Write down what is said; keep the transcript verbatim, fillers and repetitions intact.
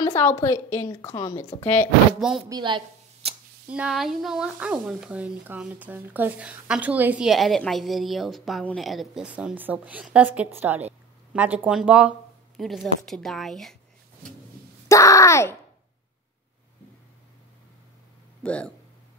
I'll put in comments, okay? I won't be like, nah, you know what? I don't want to put any comments in because I'm too lazy to edit my videos, but I want to edit this one. So let's get started. Magic One Ball, you deserve to die. Die! Well.